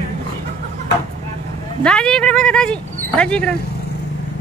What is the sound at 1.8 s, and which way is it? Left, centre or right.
Speech, centre.